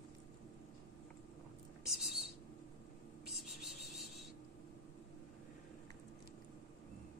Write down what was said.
Pis, pis, pis. Pis, pis, pis, pis.